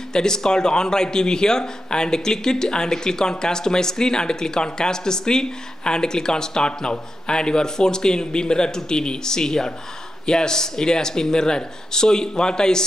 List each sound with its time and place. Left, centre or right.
0.1 s speech: centre